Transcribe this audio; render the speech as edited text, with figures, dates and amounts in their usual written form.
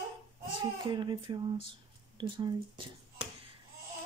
C'est quelle référence? 208.